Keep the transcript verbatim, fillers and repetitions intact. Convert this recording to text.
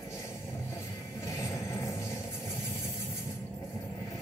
(no speech)